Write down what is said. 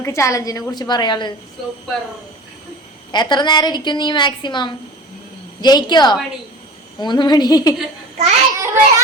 ചാലഞ്ചിനെ കുറിച്ച് പറയാള്? സൂപ്പർ. എത്ര നേരം ഇരിക്കും നീ മാക്സിമം? ജയിക്കോ? 3 മണി.